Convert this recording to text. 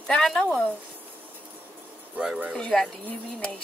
That I know of. Right. You got the UB Nation.